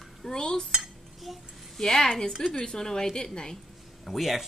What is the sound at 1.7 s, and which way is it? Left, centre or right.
A woman's voice, centre.